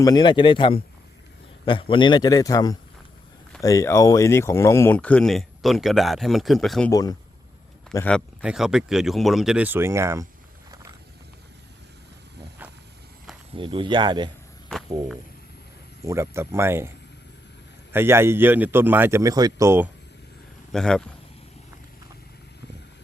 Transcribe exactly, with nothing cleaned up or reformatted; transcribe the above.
วันนี้น่าจะได้ทำ นะวันนี้น่าจะได้ทำ ไอเอาไอ้นี่ของน้องมนขึ้นนี่ต้นกระดาษให้มันขึ้นไปข้างบน นะครับ ให้เขาไปเกิดอยู่ข้างบนแล้วมันจะได้สวยงาม นี่ดูหญ้าเดยโอ้โห หมูดับตับไหม ถ้าหญ้าเยอะๆนี่ต้นไม้จะไม่ค่อยโต นะครับ